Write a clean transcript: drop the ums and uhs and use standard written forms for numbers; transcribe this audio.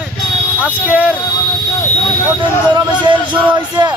আজকের কঠিন জনমিছিল শুরু হয়েছে।